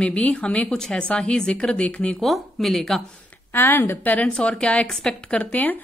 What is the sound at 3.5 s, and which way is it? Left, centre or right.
Speech, left.